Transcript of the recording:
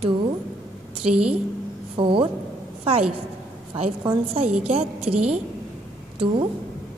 2 3 4 5। 5 कौन सा, ये क्या है? 3 2।